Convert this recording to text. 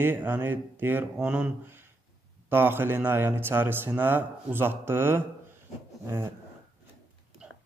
Yəni deyir onun daxilinə, yəni içərisinə uzatdı.